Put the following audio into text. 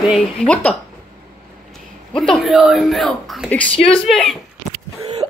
What the? What the? Milk. Excuse me?